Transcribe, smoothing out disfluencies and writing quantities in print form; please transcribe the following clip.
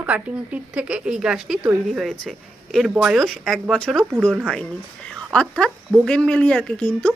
কাটিংটির থেকে এই গাছটি তৈরি হয়েছে। এর বয়স 1 বছরও পূরণ হয়নি। অর্থাৎ বোগেনভেলিয়াকে কিন্তু